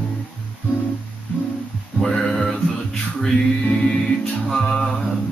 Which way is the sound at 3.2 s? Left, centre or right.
Centre.